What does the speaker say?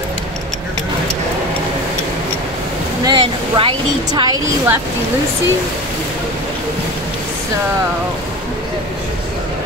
And then righty tighty, lefty loosey. So.